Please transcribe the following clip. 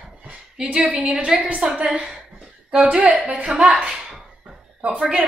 If you do, if you need a drink or something, go do it, but come back. Don't forget.